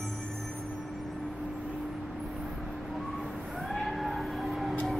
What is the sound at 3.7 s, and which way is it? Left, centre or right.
Vehicle, centre.